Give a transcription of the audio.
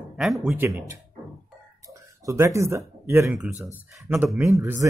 and weaken it. So that is the air inclusions. Now the main reason